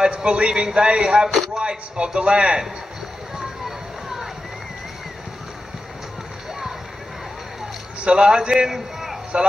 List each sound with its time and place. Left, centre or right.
0.0 s a man's voice: right
1.3 s speech: centre
1.6 s a man's voice: right
8.0 s a man's voice: right; by 9.2 s centre